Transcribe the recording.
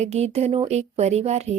ગીધનો એક પરિવાર.